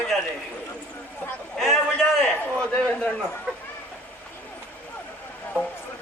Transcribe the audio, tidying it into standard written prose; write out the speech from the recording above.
ಪೂಜಾರಿ, ಏ ಪೂಜಾರಿ. ಓ ದೇವೇಂದ್ರಣ್ಣ.